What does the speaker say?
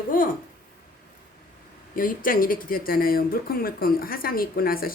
이 입장이 이렇게 되었잖아요. 물컹물컹 화상 입고 나서.